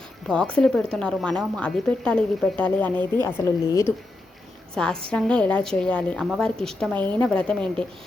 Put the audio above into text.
బాక్సులు పెడుతున్నారు. మనం అవి పెట్టాలి ఇవి పెట్టాలి అనేది అసలు లేదు. శాస్త్రంగా ఎలా చేయాలి, అమ్మవారికి ఇష్టమైన వ్రతం ఏంటి?